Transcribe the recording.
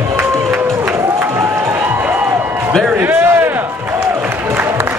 Very excited.